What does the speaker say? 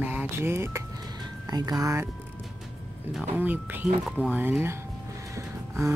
Magic. I got the only pink one.